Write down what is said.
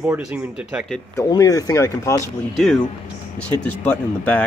Board isn't even detected. The only other thing I can possibly do is hit this button in the back.